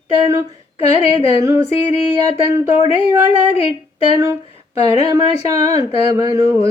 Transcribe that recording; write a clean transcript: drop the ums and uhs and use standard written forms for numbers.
ಕರೆದನು ಸಿರಿಯ ತಂತೊಡೆಯೊಳಗಿಟ್ಟನು ಪರಮಶಾಂತವನು.